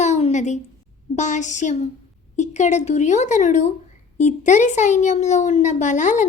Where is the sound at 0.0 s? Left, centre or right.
Left.